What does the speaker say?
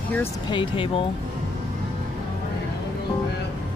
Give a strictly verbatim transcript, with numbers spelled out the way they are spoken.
Here's the pay table.